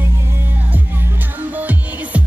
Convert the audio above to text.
안 보이겠어.